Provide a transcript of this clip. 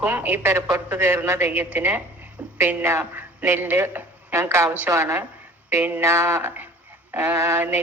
ഈ പെരപ്പുറത്ത് കയറുന്ന തെയ്യത്തിന് പിന്നെ നെല്ല് ഞങ്ങൾക്ക് ആവശ്യമാണ്. പിന്നെ.